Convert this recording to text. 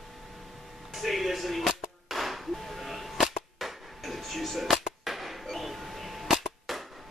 Say this anymore. She said.